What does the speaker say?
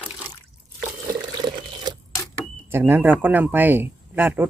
จากนั้นเราก็นำไปราดรส